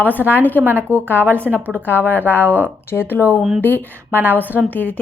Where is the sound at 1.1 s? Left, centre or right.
Left.